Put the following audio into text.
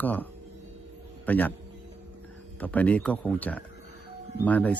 ก็ ประหยัด ต่อไปนี้ก็คงจะ ไม่ได้